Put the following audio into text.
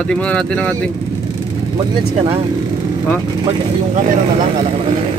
Ating muna natin ang ating Mag-lens ka na. Ha? Yung camera na lang, kalakalaki na.